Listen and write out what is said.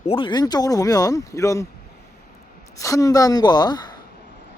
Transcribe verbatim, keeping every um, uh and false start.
오른 왼쪽으로 보면 이런 산단과.